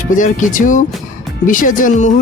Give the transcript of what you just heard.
পূজার কিছু বিসর্জন মুহূর্ত।